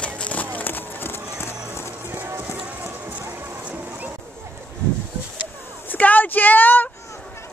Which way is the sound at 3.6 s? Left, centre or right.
Right.